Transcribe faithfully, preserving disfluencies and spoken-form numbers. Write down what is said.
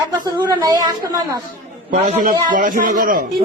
এক বছর হুড়ো নাই, আটটা নয় মাস। পড়াশোনা পড়াশোনা করো? তিন।